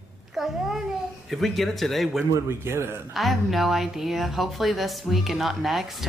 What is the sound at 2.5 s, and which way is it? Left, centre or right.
Speech, right.